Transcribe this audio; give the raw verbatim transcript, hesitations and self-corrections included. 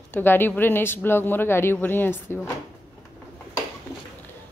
ତ ଗାଡ଼ି ଉପରେ ନେକ୍ସଟ ବ୍ଲଗ୍ ମୋର ଗାଡ଼ି ଉପରେ ହିଁ ଆସିବ।